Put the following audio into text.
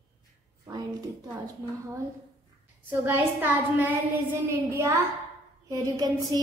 Find the Taj Mahal. So guys, Taj Mahal is in India. Here you can see.